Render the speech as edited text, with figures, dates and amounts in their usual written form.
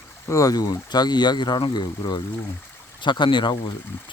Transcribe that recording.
그래가지고 자기 이야기를 하는 거예요. 그래가지고 착한 일 하고.